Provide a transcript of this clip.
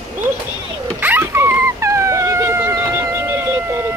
Búsqueda y rescate. Puedes encontrar la primera letra de